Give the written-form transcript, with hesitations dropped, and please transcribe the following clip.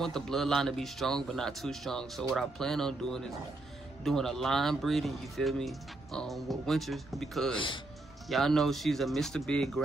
Want the bloodline to be strong, but not too strong. So what I plan on doing is doing a line breeding, you feel me, with Winters, because y'all know she's a Mr. Big.